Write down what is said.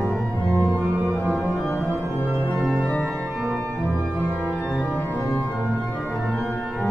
(no speech)